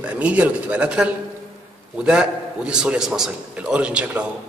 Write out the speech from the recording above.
تبقى medial ودي تبقى lateral، ودي ال soleus muscle، ال origin شكله اهو.